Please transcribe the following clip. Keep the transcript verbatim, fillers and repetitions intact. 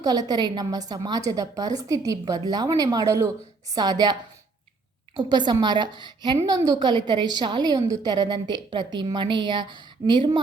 ಕಲಿತರೆ ನಮ್ಮ ಸಮಾಜದ ಪರಿಸ್ಥಿತಿ ಬದಲಾವಣೆ ಮಾಡಲು ಸಾಧ್ಯ. ಉಪಸಂಹಾರ: ಹೆಣ್ಣೊಂದು ಕಲಿತರೆ ಶಾಲೆಯೊಂದು ತೆರೆದಂತೆ. ಪ್ರತಿ ಮನೆಯ ನಿರ್ಮಾಣ.